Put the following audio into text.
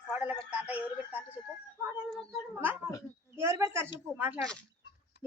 కోడలు పెడతా అంటే ఎవరు పెడతా అంటే చెప్పు అమ్మా, ఎవరు పెడతారు చెప్పు, మాట్లాడు.